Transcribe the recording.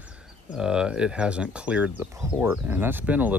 It hasn't cleared the port, and that's been a little